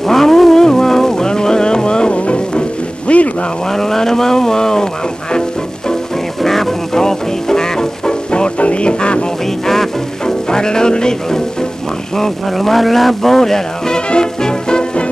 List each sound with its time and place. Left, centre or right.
0.0 s music: centre; by 2.1 s left
2.1 s music: left
3.1 s a sound: left
3.7 s speech: centre
6.4 s music: centre
8.5 s music: left
9.7 s music: centre
10.5 s speech: left
12.2 s speech: centre; by 15.0 s left